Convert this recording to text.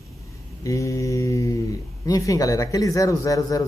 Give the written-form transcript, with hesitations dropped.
E enfim, galera, aquele 000.